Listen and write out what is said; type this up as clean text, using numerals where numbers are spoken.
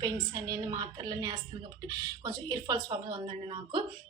Paints అని మాత్రలన్నీ వేస్తాను కాబట్టి కొంచెం hair falls problem ఉందండి నాకు.